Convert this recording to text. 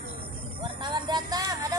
Wartawan datang, ada.